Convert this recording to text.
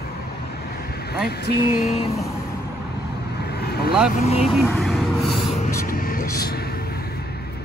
1911 maybe? Let's do this.